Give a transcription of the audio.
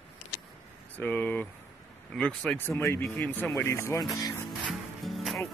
So it looks like somebody became somebody's lunch. Oh.